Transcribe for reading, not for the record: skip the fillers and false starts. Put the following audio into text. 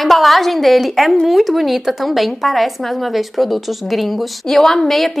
A embalagem dele é muito bonita também, parece mais uma vez produtos gringos. E eu amei a